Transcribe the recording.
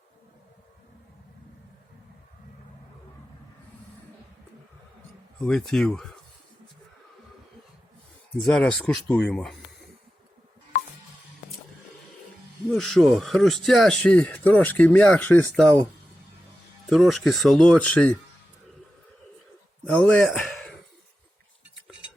Летів. Зараз скуштуємо. Ну що, хрустящий, трошки м'якший став, трошки солодший. Але.